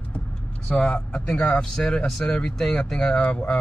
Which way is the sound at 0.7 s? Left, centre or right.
Centre.